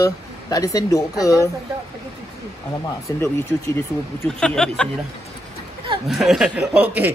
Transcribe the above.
Tak ada senduk ke? Ada senduk, pergi cuci. Alamak, senduk pergi cuci, dia suruh cuci, ambil sini lah. Okey.